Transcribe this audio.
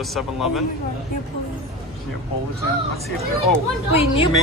7-Eleven. Neapolitan. Neapolitan. Let's see if oh. Wait, Neapolitan.